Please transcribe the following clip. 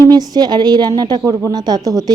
এসছে আর এই রান্নাটা করব না তা তো হতেই।